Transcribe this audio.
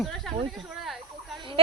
ওই তো।